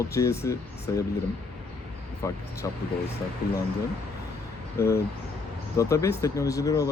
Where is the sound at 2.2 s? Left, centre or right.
Centre.